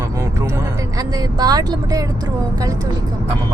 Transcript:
விட்டுருவோமா? அந்த பாட்டில் மட்டும் எடுத்துருவோம், கழுத்து வலிக்கும். ஆமாம்.